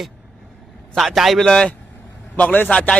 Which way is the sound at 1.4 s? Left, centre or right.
Centre.